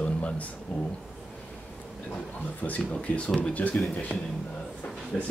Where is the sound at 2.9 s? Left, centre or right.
Left.